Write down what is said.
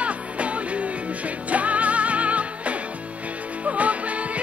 Своїм життям.